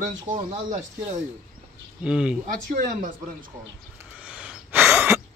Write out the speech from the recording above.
Birinchi qorinni aldash kerak yo'q. Bu ochko ham emas birinchi qorin.